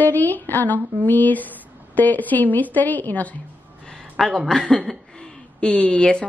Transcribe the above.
Ah, no, Mystery, sí, Mystery y no sé, algo más. Y eso.